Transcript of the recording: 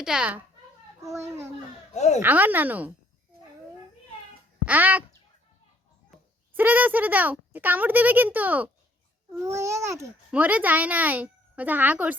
এটা আমার নানু। আক ছেড়ে দাও, ছেড়ে দাও, কামড় দেবে কিন্তু। মরে যায় নাই, ওটা হা করছে।